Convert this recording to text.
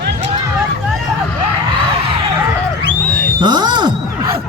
ఆ!